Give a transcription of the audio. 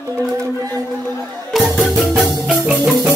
(no speech)